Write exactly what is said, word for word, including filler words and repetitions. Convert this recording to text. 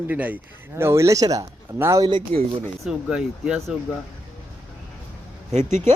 নাই না হইলে সেরা, না হইলে কি হইব নি? আছে উগা, হিতি আছে উগা। হেতিকে।